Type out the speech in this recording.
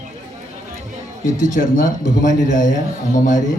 എത്തിച്ചേർന്ന ബഹുമാന്യരായ അമ്മമാരെ,